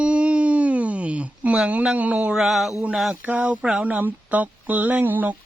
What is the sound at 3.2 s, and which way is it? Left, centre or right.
Speech, centre.